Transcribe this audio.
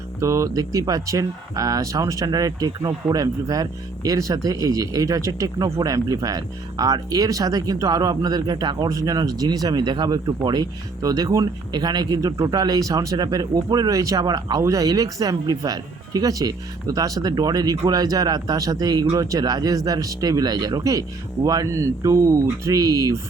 তো দেখতেই পাচ্ছেন সাউন্ড স্ট্যান্ডার্ডের টেকনো 4 অ্যাম্পলিফায়ার, এর সাথে এই যে এইটা হচ্ছে টেকনো 4 অ্যাম্পলিফায়ার। আর এর সাথে কিন্তু আরও আপনাদেরকে একটা আকর্ষণজনক জিনিস আমি দেখাবো একটু পরে। তো দেখুন, এখানে কিন্তু টোটাল এই সাউন্ড সেট আপের ওপরে রয়েছে আবার আহুজা এলেক্স অ্যাম্পলিফায়ার, ঠিক আছে? তো তার সাথে ডরের ইকুয়ালাইজার, আর তার সাথে এগুলো হচ্ছে রাজেশদার স্টেবিলাইজার। ওকে, 1 2 3।